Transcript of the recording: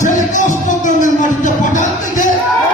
ছেলেকে অষ্টগ্রামের মাটিতে পাঠান থেকে।